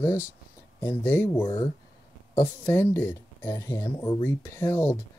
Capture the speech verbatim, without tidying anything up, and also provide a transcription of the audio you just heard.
This, and they were offended at him or repelled.